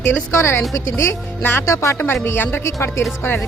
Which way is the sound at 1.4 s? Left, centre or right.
Left.